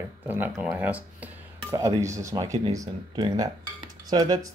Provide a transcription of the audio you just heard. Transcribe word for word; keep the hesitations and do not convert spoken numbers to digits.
Doesn't happen in my house. Got other uses for my kidneys than doing that. So that's.